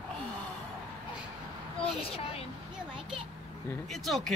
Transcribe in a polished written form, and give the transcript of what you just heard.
Oh, he's trying. You like it? Mm-hmm. It's okay.